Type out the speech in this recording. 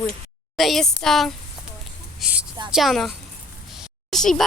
Tutaj jest ta ściana.